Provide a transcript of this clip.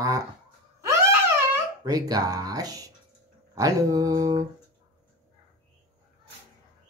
Prakash. Halo.